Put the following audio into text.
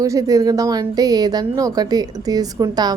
చూసి తిరగడం అంటే ఏదన్నా ఒకటి తీసుకుంటాం.